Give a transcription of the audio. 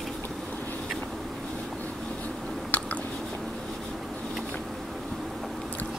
(no speech)